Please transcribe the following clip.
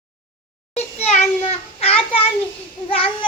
मित्रांनो, आता आम्ही चाललोय.